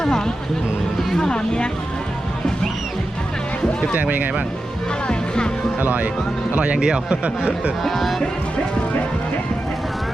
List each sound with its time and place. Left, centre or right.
1.1 s speech: centre
3.9 s speech: right
5.0 s music: left
5.8 s speech: right
6.7 s speech: right
7.9 s speech: centre